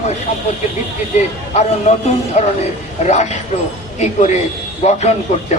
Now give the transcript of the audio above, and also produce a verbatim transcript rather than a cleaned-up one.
সম্পর্কের ভিত্তিতে আরো নতুন ধরনের রাষ্ট্র কি করে গঠন করতে।